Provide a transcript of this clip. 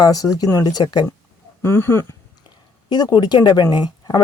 ആസ്വദിക്കുന്നുണ്ട് ചെക്കൻ. ഇത് കുടിക്കണ്ട പെണ്ണേ. അവൾ.